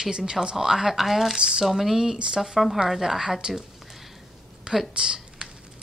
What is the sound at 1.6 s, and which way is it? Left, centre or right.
Speech, centre.